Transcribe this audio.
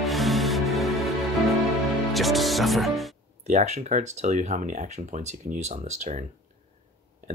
Just to suffer. The action cards tell you how many action points you can use on this turn, and